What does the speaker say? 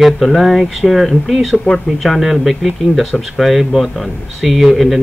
To like, share, and please support my channel by clicking the subscribe button. See you in the